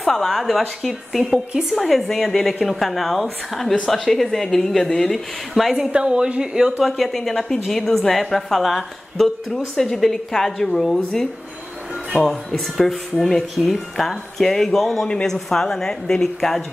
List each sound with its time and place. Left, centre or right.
0.0 s speech: centre
1.5 s a woman's voice: centre
1.8 s speech: centre
5.9 s speech: right
6.8 s speech: centre
12.1 s a woman's voice: centre